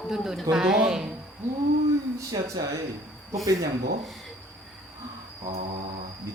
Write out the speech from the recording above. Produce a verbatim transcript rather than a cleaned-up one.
ດົນໆໄປ โดนโดนโอ้ยเสียใจบ่เป็นหยังบ่อ๋อมี